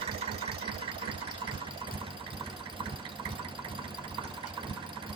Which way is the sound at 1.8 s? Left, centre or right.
Centre.